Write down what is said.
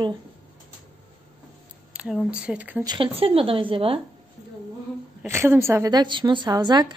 Ягон цвет кунам. Чӣ хеле цвет мадам зеба? Хидм сафедак, чишмо савзак.